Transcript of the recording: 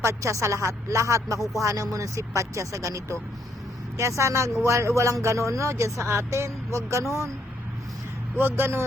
Simpatya sa lahat. Lahat makukuha mo ng simpatya sa ganito. Kaya sana walang ganoon, no, dyan sa atin. Huwag ganoon. Huwag ganoon.